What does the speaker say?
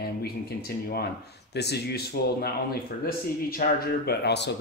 And we can continue on. This is useful not only for this EV charger, but also